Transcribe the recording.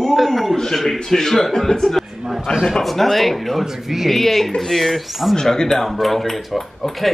Ooh, should be two. Should, but it's not. I know. It's not Blake, Doritos, it's V8 juice. Juice. Chug it down, bro. Drink it twice. Okay.